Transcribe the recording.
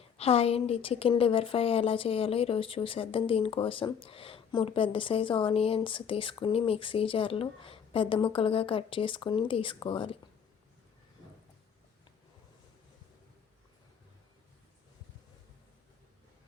Hi అండి, chicken liver fry ఎలా చేయాలో ఈరోజు చూసేద్దాం. దీనికోసం 3 పెద్ద సైజు ఆనియన్స్ తీసుకుని మిక్సీ జార్లో పెద్ద ముక్కలుగా కట్ చేసుకుని తీసుకోవాలి.